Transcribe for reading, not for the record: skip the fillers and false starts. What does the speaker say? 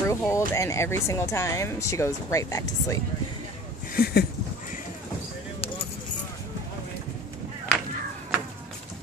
Hold, and every single time she goes right back to sleep.